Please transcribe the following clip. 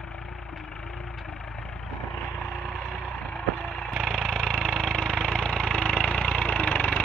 (no speech)